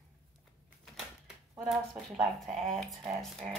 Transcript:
What else would you like to add to that, Spirit?